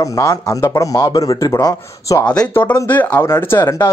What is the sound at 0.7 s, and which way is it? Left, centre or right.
Speech, left.